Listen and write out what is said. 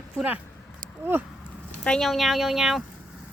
พูน่ะ อู้ ใส่เงาเงาเงาเงา